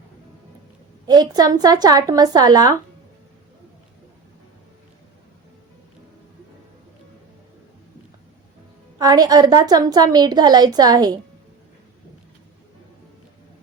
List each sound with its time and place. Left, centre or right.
1.0 s a woman's voice: centre
9.0 s a woman's voice: centre